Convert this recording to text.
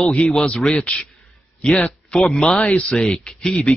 he was rich, yet for my sake he